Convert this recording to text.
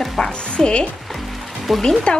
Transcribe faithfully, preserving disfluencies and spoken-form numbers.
පස්සේ උඩින් තව.